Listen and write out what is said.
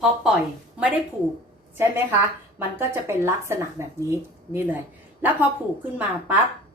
พอปล่อยไม่ได้ผูกใช่ไหมคะ มันก็จะเป็นลักษณะแบบนี้นี่เลย แล้วพอผูกขึ้นมาปั๊บ